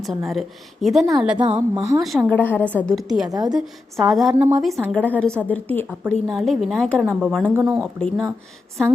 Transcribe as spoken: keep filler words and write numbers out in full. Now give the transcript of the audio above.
சொன்னார். இதனால தான் மகா சங்கடஹர சதுர்த்தி, அதாவது சாதாரணமாகவே சங்கடஹர சதுர்த்தி அப்படின்னாலே விநாயகரை நம்ம வணங்கணும் அப்படின்னா.